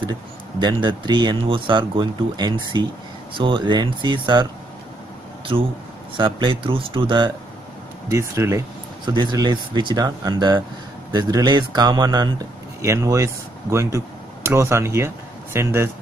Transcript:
Then the three NOs are going to NC. So the NCs are through supply through to the this relay. So this relay is switched on and the relay is common and NO is going to close on here. Send the